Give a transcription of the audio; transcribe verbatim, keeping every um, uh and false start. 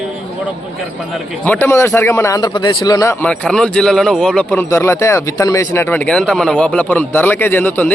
కూడా ఇంకా పందాలకి. మొట్టమొదటిసారిగా మన ఆంధ్రప్రదేశ్లోన, మన కర్నూలు జిల్లాలోన ఓబులాపురం దొరలైతే విత్తనం వేసినటువంటి ఘనత మన ఓబులాపురం దొరలకే చెందుతుంది.